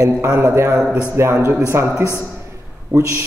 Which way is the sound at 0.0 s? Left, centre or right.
Right.